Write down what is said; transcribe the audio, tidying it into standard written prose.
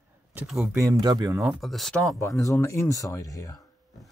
Typical BMW or not, but the start button is on the inside here.